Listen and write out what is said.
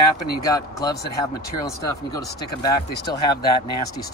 Happen, you got gloves that have material and stuff, and you go to stick them back, they still have that nasty stuff.